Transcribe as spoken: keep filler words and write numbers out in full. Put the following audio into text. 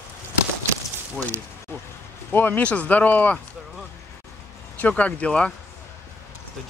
Ой, о, о, Миша, здорово. Здорово. Чё, как дела? Да.